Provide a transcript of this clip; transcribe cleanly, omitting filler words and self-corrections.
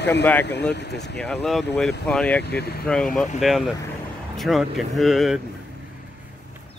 Come back and look at this again. I love the way the Pontiac did the chrome up and down the trunk and hood.